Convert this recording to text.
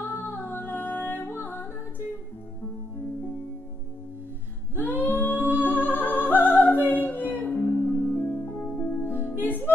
All I wanna do. Loving you is.